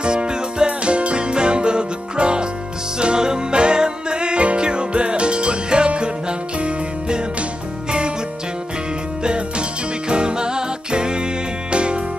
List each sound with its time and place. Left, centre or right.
0.0 s music: right
0.7 s music: right
9.2 s music: right